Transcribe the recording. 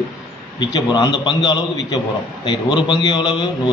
விற்க போகிறோம். அந்த பங்கு அளவுக்கு விற்க போகிறோம். ரைட். ஒரு பங்கு எவ்வளவு? 100.